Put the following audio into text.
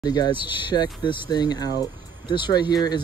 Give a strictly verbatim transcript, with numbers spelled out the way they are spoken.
You guys, check this thing out. This right here is